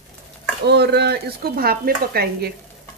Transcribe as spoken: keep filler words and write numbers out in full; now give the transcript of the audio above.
और इसको भाप में पकाएंगे।